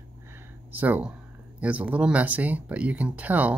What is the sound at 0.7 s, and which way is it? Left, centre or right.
Speech, centre.